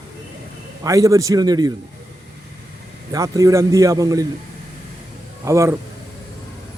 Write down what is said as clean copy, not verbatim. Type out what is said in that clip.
ആയുധ പരിശീലനം നേടിയിരുന്നു. രാത്രിയുടെ അന്ത്യയാമങ്ങളിൽ അവർ.